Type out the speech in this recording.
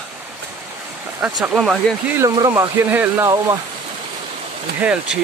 A chhak lamah hian khi lam ramah khian hel na a awm a, an hel thin.